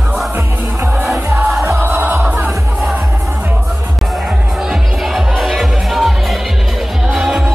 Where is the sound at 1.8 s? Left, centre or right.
Right.